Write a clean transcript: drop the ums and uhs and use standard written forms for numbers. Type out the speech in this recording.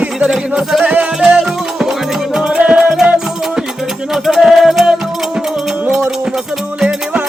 ఇద్దరికి నొసలే లేదు. ఒకనికి నోరే లేదు, ఇద్దరికి నొసలే లేదు. నోరు నొసలు లేని.